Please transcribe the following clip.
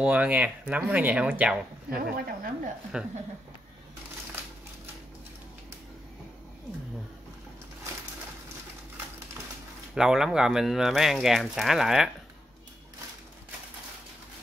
Mua nghe, nấm ở nhà không có trồng. Nấm không có trồng nấm được. Lâu lắm rồi mình mới ăn gà hầm sả lại á.